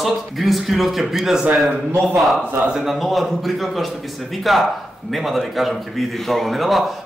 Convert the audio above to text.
Грин скринот ќе биде за една нова рубрика која што ќе се вика, нема да ви кажам, ќе видите и тоа во недела.